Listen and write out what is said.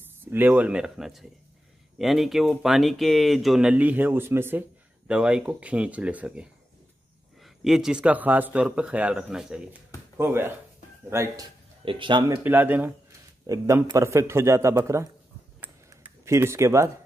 Level में रखना चाहिए, यानी कि वो पानी के जो नली है उसमें से दवाई को खींच ले सके। ये चीज़ का ख़ास तौर पे ख्याल रखना चाहिए। हो गया, राइट। एक शाम में पिला देना, एकदम परफेक्ट हो जाता बकरा। फिर इसके बाद।